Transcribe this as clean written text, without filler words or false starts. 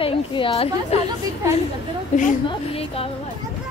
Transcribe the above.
Thank you यार। बस big fan करते रहो, ये काम हमारा।